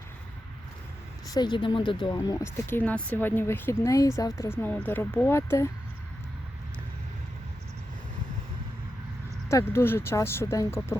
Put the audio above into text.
Все, їдемо додому. Ось такий у нас сьогодні вихідний, завтра знову до роботи. Так дуже час швиденько проходить.